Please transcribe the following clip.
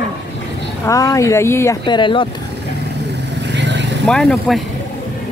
Ah, y de allí ya espera el otro. Bueno, pues.